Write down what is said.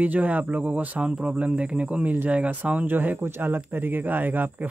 जो है आप लोगों को साउंड प्रॉब्लम देखने को मिल जाएगा। साउंड जो है कुछ अलग तरीके का आएगा आपके।